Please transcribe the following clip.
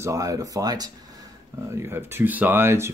Desire to fight. You have two sides.